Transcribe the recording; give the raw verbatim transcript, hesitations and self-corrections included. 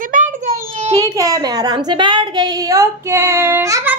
बैठ जाइए। ठीक है, मैं आराम से बैठ गई। ओके। आप।